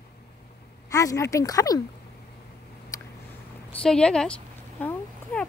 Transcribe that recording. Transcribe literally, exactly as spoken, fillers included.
has not been coming. So yeah, guys. Oh, crap.